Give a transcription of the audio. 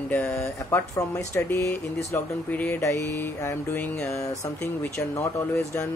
Apart from my study in this lockdown period, I am doing something which are not always done.